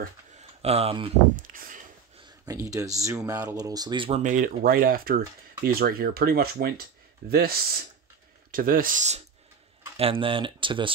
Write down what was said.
Might need to zoom out a little. So these were made right after these right here. Pretty much went this to this, and then to this.